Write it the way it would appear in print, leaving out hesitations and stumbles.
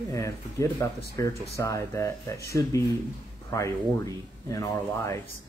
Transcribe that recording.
and forget about the spiritual side that should be priority in our lives.